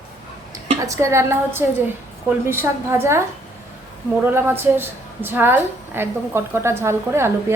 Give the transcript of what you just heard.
আজকের রান্না হচ্ছে যে কলমি শাক ভাজা, মোরলা মাছের ঝাল, একদম কটকটা ঝাল করে আলু পেঁয়াজ।